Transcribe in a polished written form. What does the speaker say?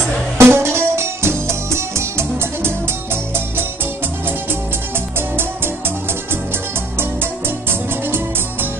(no speech)